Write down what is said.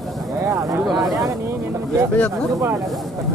गाड्या नाही, मेन म्हणजे.